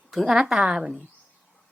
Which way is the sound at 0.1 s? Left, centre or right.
Centre.